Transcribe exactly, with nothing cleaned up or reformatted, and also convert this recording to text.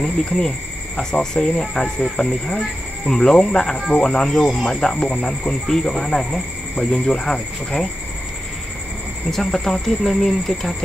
នេះដូចគ្នាអក្សរ C នេះអាចសេប៉ុណ្នេះហើយរំលងដាក់បូកអនន្តយកមិនបាច់ដាក់បូកអនន្តគុណពីរក៏បានដែរណាបើយើងយល់ហើយ។ OK អញ្ចឹងបន្តទៀតនៅមានកិច្ចការ។